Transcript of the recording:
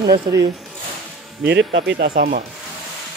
Nggak serius. Mirip tapi tak sama.